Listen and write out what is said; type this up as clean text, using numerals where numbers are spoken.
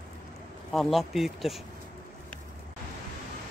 Allah büyüktür.